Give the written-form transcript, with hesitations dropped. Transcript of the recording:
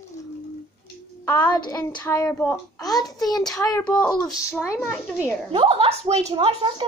Add the entire bottle of slime activator. No, that's way too much. That's